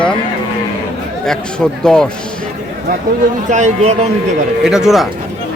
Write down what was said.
110। বা কেউ যদি চায় জোড়াটাও নিতে পারে। এটা জোড়া?